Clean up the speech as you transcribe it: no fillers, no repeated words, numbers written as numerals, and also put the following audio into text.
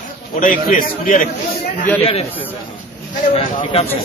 ওটা express, courier express. Courier express.